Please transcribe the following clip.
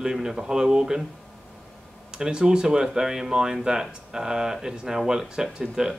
Lumen of a hollow organ. And it's also worth bearing in mind that it is now well accepted that